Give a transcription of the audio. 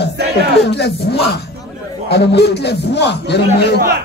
Toutes les voies. Toutes les voies.